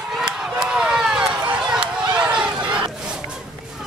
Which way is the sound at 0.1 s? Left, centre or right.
Centre.